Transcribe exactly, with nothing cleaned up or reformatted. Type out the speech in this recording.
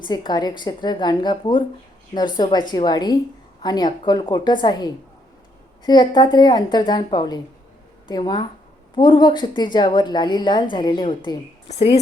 चे कार्यक्षेत्र गाणगापूर, नरसोबाची वाडी आणि अक्कलकोटच आहे. श्री दत्तात्रेय अंतर्धान पावले तेव्हा पूर्व क्षितिजावर लालीलाल झालेले होते. श्री.